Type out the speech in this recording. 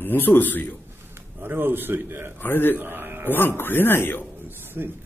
ものすごい薄いよ。あれは薄いね。あれでご飯食えないよ。薄い。